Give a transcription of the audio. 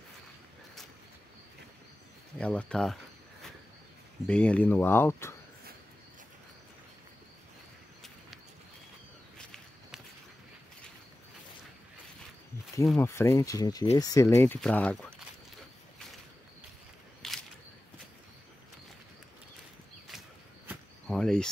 Ela tá bem ali no alto. E tem uma frente, gente, excelente para água. Olha isso.